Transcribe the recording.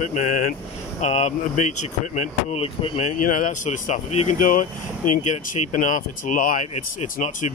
Equipment, beach equipment, pool equipment, you know, that sort of stuff. If you can do it, you can get it cheap enough, it's light, it's not too